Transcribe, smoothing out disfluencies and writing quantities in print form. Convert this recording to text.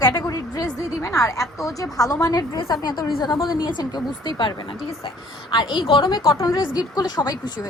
ক্যাটাগরির ড্রেস দিয়ে দিবেন। আর এত যে ভালো মানের ড্রেস আপনি এত রিজনেবল নিয়েছেন, কেউ বুঝতেই পারবে না, ঠিক আছে? আর এই গরমে cotton dress gift করলে সবাই খুশি হয়ে।